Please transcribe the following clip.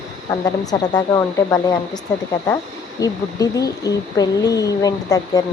అందరం సరదాగా ఉంటే భలే అనిపిస్తుంది కదా. ఈ బుడ్డిది ఈ పెళ్లి ఈవెంట్ దగ్గర.